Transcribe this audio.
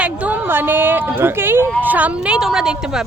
একদম মানে ঢুকেই সামনেই তোমরা দেখতে পাবে।